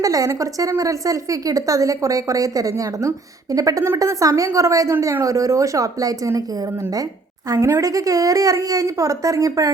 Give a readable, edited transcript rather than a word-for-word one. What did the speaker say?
ഉണ്ടല്ലോ, അങ്ങനെ കുറച്ച് നേരം മിറർ സെൽഫിയൊക്കെ എടുത്ത് അതിലെ കുറേ കുറേ തിരഞ്ഞു നടന്നു. പിന്നെ പെട്ടെന്ന് പെട്ടെന്ന് സമയം കുറവായതുകൊണ്ട് ഞങ്ങൾ ഓരോരോ ഷോപ്പിലായിട്ട് ഇങ്ങനെ കയറുന്നുണ്ട്. അങ്ങനെ ഇവിടെയൊക്കെ കയറി ഇറങ്ങി കഴിഞ്ഞ് പുറത്തിറങ്ങിയപ്പോഴാണ്.